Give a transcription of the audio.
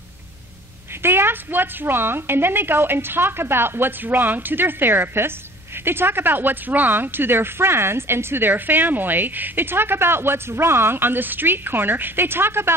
They ask what's wrong, and then they go and talk about what's wrong to their therapist. They talk about what's wrong to their friends and to their family. They talk about what's wrong on the street corner. They talk about